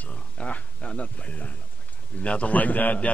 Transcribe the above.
Ah, no, not like that. Nothing like that.